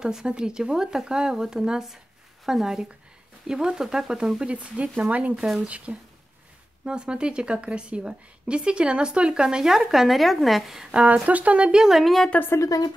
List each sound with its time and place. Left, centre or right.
0.0 s a woman's voice: centre
4.4 s a woman's voice: right; by 10.8 s centre
10.9 s speech: right
11.9 s a woman's voice: centre